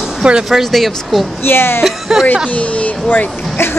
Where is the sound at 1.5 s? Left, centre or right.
Left.